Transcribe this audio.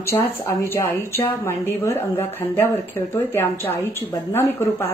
आम्ही ज्या आईच्या मांडीवर, अंगा खांद्यावर खेळतोय, त्या आमच्या आईची बदनामी करू पाहत.